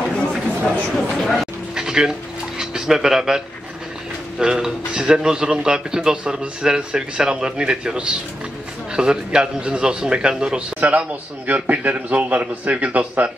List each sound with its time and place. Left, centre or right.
0.9 s a sound: centre
1.8 s dog: centre
2.6 s speech: centre
10.8 s a man's voice: right